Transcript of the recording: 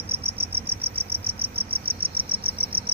(no speech)